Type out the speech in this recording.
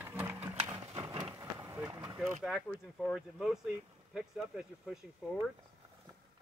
So you can go backwards and forwards. It mostly picks up as you're pushing forwards.